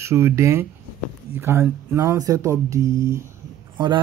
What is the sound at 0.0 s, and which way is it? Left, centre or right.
Speech, centre.